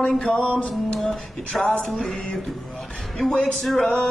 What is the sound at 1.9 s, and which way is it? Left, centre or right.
Speech, centre.